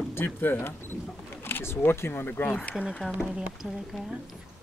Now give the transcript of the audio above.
Deep there. He's walking on the ground. He's gonna go maybe up to the grass.